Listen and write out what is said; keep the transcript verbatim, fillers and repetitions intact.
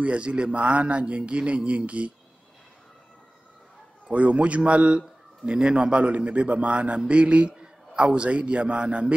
Ya zile maana nyingine nyingi. Kwa hiyo mujmal ni neno ambalo limebeba maana mbili au zaidi ya maana mbili.